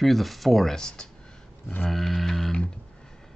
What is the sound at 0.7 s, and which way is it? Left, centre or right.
Speech, centre.